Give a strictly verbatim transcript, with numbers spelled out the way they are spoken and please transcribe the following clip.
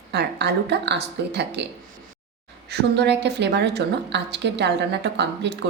আর আলুটা আস্তই থাকে। সুন্দর একটা ফ্লেভারের জন্য আজকের ডাল রান্নাটা কমপ্লিট।